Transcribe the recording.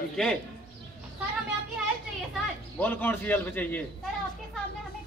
ठीक है। सर, हमें आपकी हेल्प चाहिए सर। बोल, कौन सी हेल्प चाहिए? सर, आपके सामने हमें।